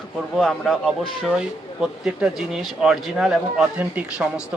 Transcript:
করব আমরা অবশ্যই প্রত্যেকটা জিনিস অরিজিনাল এবং অথেন্টিক সমস্ত।